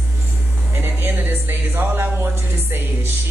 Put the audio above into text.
And at the end of this, ladies, all I want you to say is she.